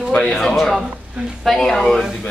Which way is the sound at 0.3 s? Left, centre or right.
Centre.